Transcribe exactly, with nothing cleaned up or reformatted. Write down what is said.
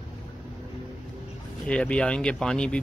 ये अभी आएंगे, पानी भी।